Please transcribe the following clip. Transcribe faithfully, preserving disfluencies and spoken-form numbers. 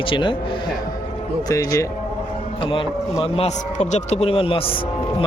নিচে না? তো এই যে আমার মা- মাছ, পর্যাপ্ত পরিমাণ মাছ।